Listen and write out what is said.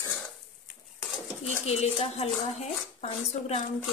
ये केले का हलवा है, 500 ग्राम।